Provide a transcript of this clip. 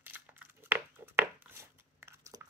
(no speech)